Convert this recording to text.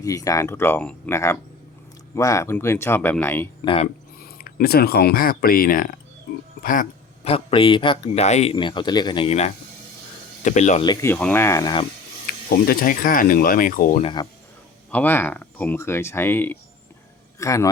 ธีการทดลองนะครับ ว่าเพื่อนๆชอบแบบไหนนะครับ ในส่วนของภาค pre เนี่ย ภาค pre ภาค drive เนี่ยเขาจะเรียกกันอย่างนี้นะ จะเป็นหลอดเล็กที่อยู่ข้างหน้านะครับ ผมจะใช้ค่า 100 ไมโครนะครับ เพราะว่าผมเคยใช้ ค่าน้อย